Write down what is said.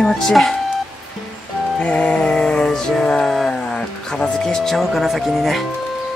持ちいい。じゃあ片付けしちゃおうかな、先にね。